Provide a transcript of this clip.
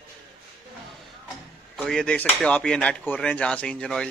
तो ये देख सकते हो आप, ये नेट खोल रहे हैं जहाँ से इंजन ऑयल।